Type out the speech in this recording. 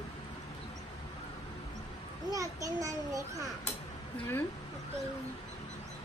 อยากกินอันนี้ค่ะ หืม อยากกิน